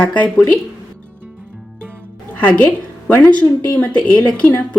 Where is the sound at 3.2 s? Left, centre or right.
Left.